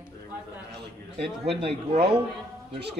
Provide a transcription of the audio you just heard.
And when they grow, their